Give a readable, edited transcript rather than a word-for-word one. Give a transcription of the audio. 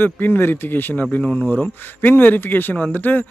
பின் verification அப்படின்னு ஒன்று வரும். பின் வெரிஃபிகேஷன் வந்துட்டு